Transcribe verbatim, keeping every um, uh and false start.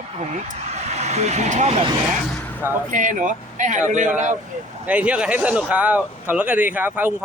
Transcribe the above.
ผม คือคือชอบแบบเนี้ย ครับ โอเคเนอะให้หายเร็วๆแล้ว ไปเที่ยวกันให้สนุกครับขับรถกันดีครับพระคุ้มครอง